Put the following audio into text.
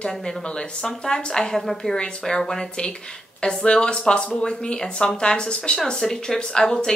Minimalist. Sometimes I have my periods where I want to take as little as possible with me, and sometimes, especially on city trips, I will take